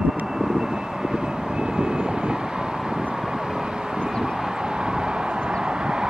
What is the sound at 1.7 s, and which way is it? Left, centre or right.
Vehicle, centre.